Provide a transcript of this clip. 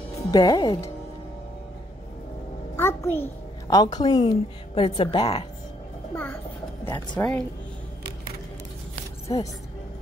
Bed. Ugly. All clean, but it's a bath. Bath. That's right. What's this?